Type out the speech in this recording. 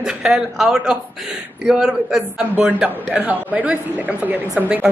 The hell out of here because I'm burnt out. And how? Why do I feel like I'm forgetting something?